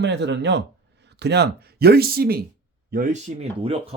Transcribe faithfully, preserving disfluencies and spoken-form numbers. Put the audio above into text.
면에서는요, 그냥 열심히 열심히 노력하고.